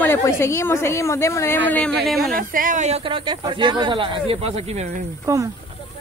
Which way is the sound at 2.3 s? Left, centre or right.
Right.